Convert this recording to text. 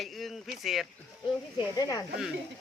อึ่งพิเศษ อึ่งพิเศษด้วยนั่น